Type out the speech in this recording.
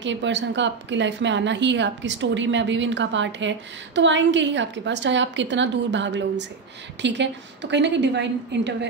कि पर्सन का आपकी लाइफ में आना ही है, आपकी स्टोरी में अभी भी इनका पार्ट है, तो वो आएंगे ही आपके पास, चाहे आप कितना दूर भाग लो उनसे, ठीक है। तो कहीं ना कहीं डिवाइन